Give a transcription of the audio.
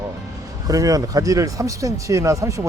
그러면 가지를 30cm나 35cm.